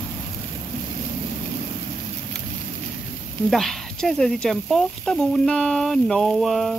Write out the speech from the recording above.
Da, ce să zicem, poftă bună nouă!